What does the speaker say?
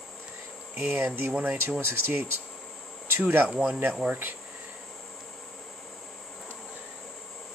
And the 192.168.2.1 network.